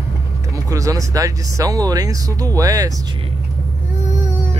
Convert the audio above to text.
Estamos cruzando a cidade de São Lourenço do Oeste.